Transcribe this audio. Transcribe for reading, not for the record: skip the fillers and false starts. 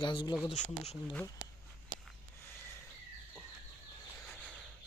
গাছগুলো কত সুন্দর সুন্দর।